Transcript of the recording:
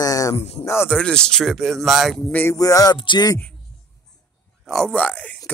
No, they're just tripping like me. We're up, G. All right.